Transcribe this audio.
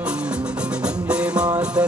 Vande Mataram.